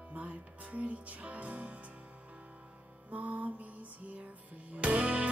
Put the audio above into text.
My pretty child, mommy's here for you.